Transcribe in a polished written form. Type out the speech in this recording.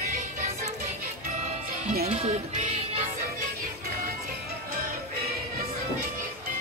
粘稠的。